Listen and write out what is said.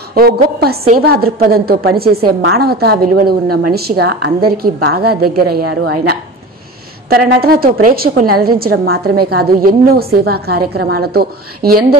ఓ గొప్ప సేవా దృక్పథంతో పనిచేసే మానవతా విలువలు ఉన్న మనిషిగా అందరికీ బాగా దగ్గరయ్యారు ఆయన. తన నటనతో ప్రేక్షకుల్ని అలరించడం మాత్రమే కాదు, ఎన్నో సేవా కార్యక్రమాలతో ఎందరో.